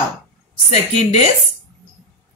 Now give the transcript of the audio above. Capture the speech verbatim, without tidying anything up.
Second is